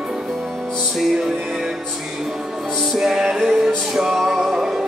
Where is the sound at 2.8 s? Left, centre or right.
Centre.